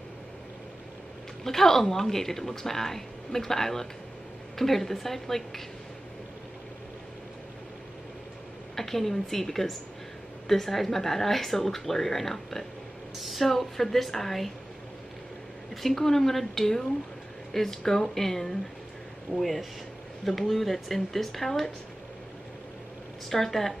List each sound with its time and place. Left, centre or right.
1.4 s speech: centre
8.7 s speech: centre
15.7 s speech: centre
23.3 s speech: centre